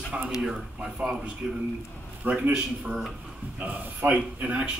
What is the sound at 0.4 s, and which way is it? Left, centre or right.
Speech, centre.